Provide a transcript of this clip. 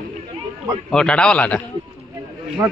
ও, টাটাওয়ালাটা।